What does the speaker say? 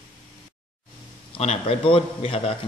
On our breadboard, we have our